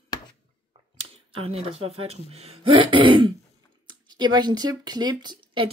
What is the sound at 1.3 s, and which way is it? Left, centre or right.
Speech, right.